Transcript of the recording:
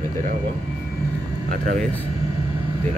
Meter agua a través de la